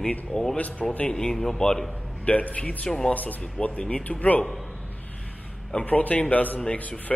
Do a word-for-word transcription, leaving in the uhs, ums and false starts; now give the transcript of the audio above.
Need always protein in your body that feeds your muscles with what they need to grow. And protein doesn't make you fat.